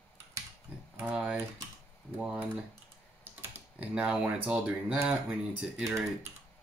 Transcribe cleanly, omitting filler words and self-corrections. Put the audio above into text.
I, 1. And now when it's all doing that, we need to iterate.